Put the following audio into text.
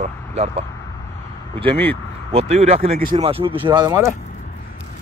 الارطه وجميل. والطيور ياكل القشر، ما شوف القشر هذا ماله.